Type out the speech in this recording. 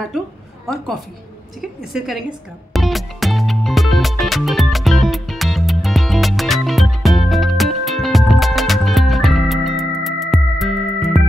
Tomato और coffee, ठीक है, इससे करेंगे स्क्रब।